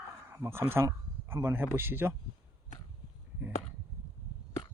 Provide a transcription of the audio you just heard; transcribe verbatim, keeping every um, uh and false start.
한번 감상 한번 해보시죠. 예.